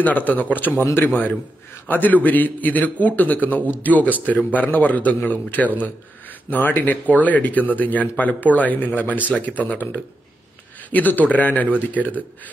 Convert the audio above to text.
നടത്തുന്ന കുറച്ച് മന്ത്രിമാരും അതിലുപരി ഇതിന് കൂട്ടുനിൽക്കുന്ന ഉദ്യോഗസ്ഥരും ഭരണവർഗങ്ങളും ചേർന്ന് നാടിനെ കൊള്ളയടിക്കുന്നത് ഞാൻ പലപ്പോഴായി നിങ്ങളെ മനസ്സിലാക്കി തന്നിട്ടുണ്ട്. ഇത് തുടരാൻ അനുവദിക്കരുത്.